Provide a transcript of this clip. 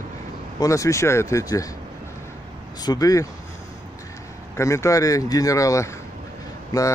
Он освещает эти суды, комментарии генерала на